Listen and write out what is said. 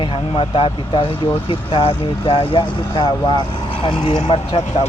Mayhaṃ mātāpitādayo diṭṭhā me cāpyadiṭṭhā vā aññe majjhattā